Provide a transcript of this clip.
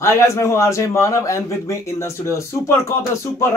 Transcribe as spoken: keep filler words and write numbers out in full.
Hi guys, मैं हूं R J Manav and with me in the studio super cop, the super.